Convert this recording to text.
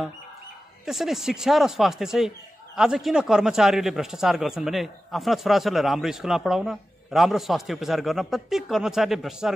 त्यसैले शिक्षा र स्वास्थ्य चाहिँ आज किन कर्मचारीहरूले भ्रष्टाचार गर्छन् भने आफ्ना छोराछोरीलाई राम्रो स्कुलमा पढाउन, राम्रो स्वास्थ्य उपचार गर्न प्रत्येक कर्मचारीले भ्रष्टाचार।